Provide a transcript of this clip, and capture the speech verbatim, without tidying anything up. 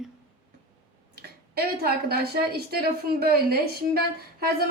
Evet arkadaşlar, işte rafım böyle. Şimdi ben her zaman